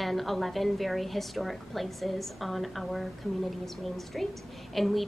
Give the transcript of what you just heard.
11 very historic places on our community's Main Street, and we